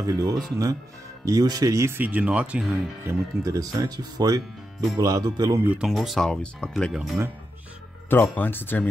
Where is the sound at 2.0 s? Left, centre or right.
Right.